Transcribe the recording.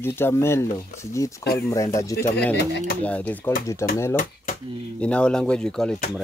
Jutamelo. Sijui it's called mrenda jutamelo. Yeah, it is called jutamelo. In our language we call it mrenda.